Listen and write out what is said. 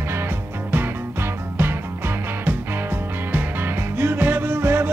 You never ever.